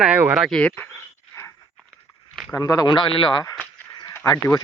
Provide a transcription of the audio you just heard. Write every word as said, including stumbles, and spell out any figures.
नाही घराक येत, कारण तो आता उंडागलेलो हा आठ दिवस.